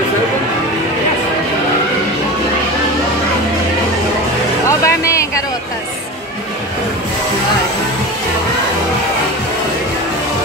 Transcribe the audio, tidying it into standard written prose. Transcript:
Ó o barman, garotas.